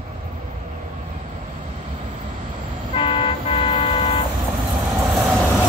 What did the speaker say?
(no speech)